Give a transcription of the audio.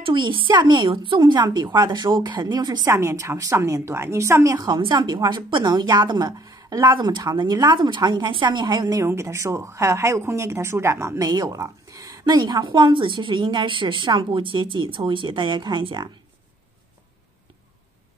注意，下面有纵向笔画的时候，肯定是下面长，上面短。你上面横向笔画是不能拉这么长的。你拉这么长，你看下面还有内容给它收，还有空间给它舒展吗？没有了。那你看荒字其实应该是上部且紧凑一些，大家看一下。